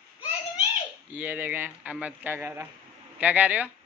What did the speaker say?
ये देखें अहमद क्या कह रहा, क्या कह रहे हो?